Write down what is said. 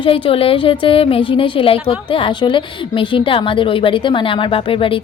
সেই চলে এসেছে মেশিনে সেলাই করতে। আসলে মেশিনটা আমাদের ওই বাড়িতে, মানে আমার বাপের বাড়িতে।